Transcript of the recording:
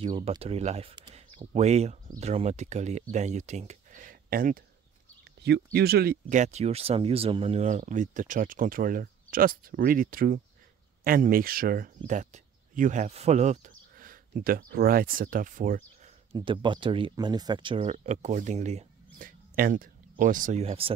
Your battery life way dramatically than you think. And you usually get your some user manual with the charge controller. Just read it through and make sure that you have followed the right setup for the battery manufacturer accordingly, and also you have set